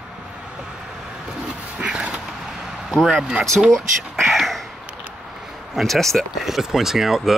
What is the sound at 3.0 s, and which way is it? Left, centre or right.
Speech, right.